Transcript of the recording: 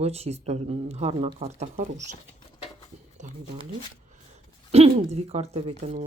Чисто, гарна карта, хороша. Так, далі. Дві карти витягнула.